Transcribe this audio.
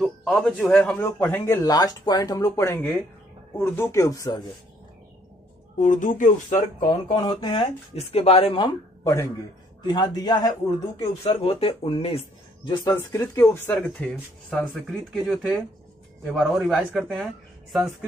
तो अब जो है हम लोग पढ़ेंगे, लास्ट पॉइंट हम लोग पढ़ेंगे उर्दू के उपसर्ग। उर्दू के उपसर्ग कौन कौन होते हैं इसके बारे में हम पढ़ेंगे। तो यहाँ दिया है उर्दू के उपसर्ग होते 19। जो संस्कृत के उपसर्ग थे, संस्कृत के जो थे, एक बार और रिवाइज करते हैं। संस्कृत।